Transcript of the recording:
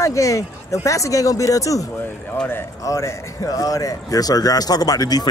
Game, the passing game gonna be there too. Boy, all that, all that, all that. Yes, sir, guys. Talk about the defense.